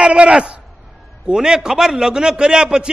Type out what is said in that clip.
વર્ષ. કોને ખબર લગ્ન કર્યા પછી.